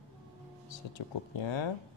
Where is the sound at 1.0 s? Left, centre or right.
Left.